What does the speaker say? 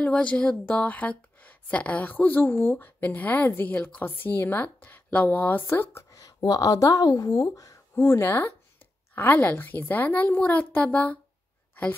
الوجه الضاحك. سآخذه من هذه القسيمة لواصق وأضعه هنا على الخزانة المرتبة. هل